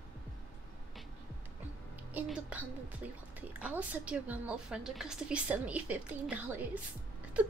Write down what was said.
Independently wealthy. I'll accept your Venmo friend request if you send me $15. The